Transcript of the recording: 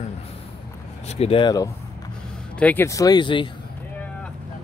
Skedaddle. Take it sleazy. Yeah.